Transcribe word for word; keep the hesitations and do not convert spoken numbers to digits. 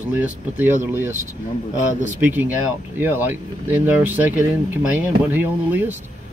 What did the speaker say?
List, but the other list, uh, the speaking out. Yeah, like in their second in command, wasn't he on the list?